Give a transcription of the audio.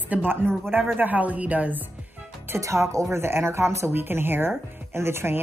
The button or whatever the hell he does to talk over the intercom so we can hear in the train.